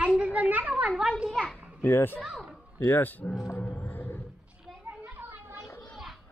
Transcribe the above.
And there's another one right here. Yes. Yes. There's another one right here.